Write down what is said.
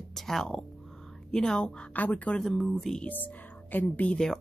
Tell. You know, I would go to the movies and be there.